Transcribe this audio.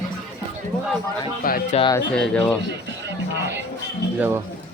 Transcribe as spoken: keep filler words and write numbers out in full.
ચા છે, જવો જવો.